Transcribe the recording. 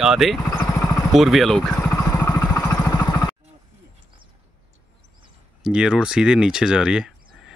आधे पूर्विया लोग। ये रोड सीधे नीचे जा रही है।